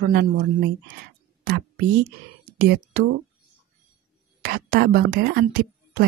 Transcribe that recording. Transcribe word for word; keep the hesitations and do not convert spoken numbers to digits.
Murni. Tapi dia tuh kata Bang Tere anti.